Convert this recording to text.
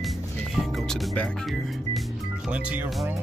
Let me go to the back here. Plenty of room.